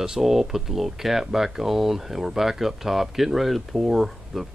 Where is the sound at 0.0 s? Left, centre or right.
Centre.